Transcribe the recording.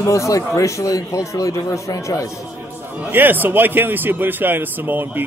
Most like racially and culturally diverse franchise. Yeah, so why can't we see a British guy and a Samoan beat